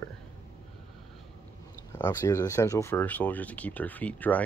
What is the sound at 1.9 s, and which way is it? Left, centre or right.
Speech, centre.